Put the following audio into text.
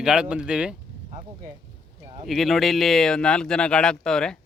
ಗಾಳಕ್ಕೆ ಬಂದಿದ್ದೀವಿ. ಈಗ ನೋಡಿ, ಇಲ್ಲಿ ಒಂದು ನಾಲ್ಕು ಜನ ಗಾಳ ಹಾಕ್ತಾವ್ರೆ.